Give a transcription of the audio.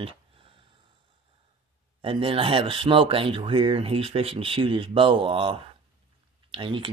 And then I have a smoke angel here, and he's fixing to shoot his bow off. And you can